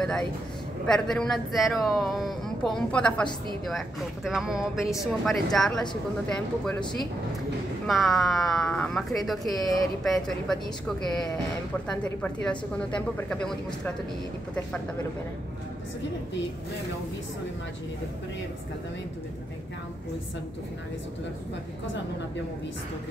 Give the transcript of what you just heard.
Dai, perdere 1-0 un po' da fastidio, ecco. Potevamo benissimo pareggiarla al secondo tempo, quello sì, ma credo che, ripeto e ribadisco che è importante ripartire dal secondo tempo perché abbiamo dimostrato di poter fare davvero bene. Posso chiederti, noi abbiamo visto le immagini del pre-riscaldamento che è entrata in campo, il saluto finale sotto la curva, che cosa non abbiamo visto? Che